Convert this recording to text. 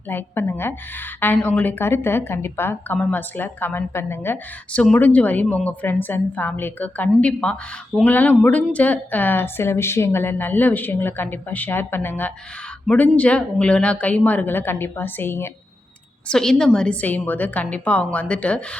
Like பண்ணுங்கள். And உங்களுடைய கருத்தை கண்டிப்பாக கமெண்ட் பாக்ஸில் கமெண்ட் பண்ணுங்கள். ஸோ முடிஞ்ச வரையும் உங்கள் ஃப்ரெண்ட்ஸ் அண்ட் ஃபேமிலிக்கு கண்டிப்பாக உங்களால் முடிஞ்ச சில விஷயங்களை, நல்ல விஷயங்களை கண்டிப்பாக ஷேர் பண்ணுங்கள். முடிஞ்ச உங்களால் கைமாறுகளை கண்டிப்பாக செய்யுங்க. ஸோ இந்த மாதிரி செய்யும்போது கண்டிப்பாக அவங்க வந்துட்டு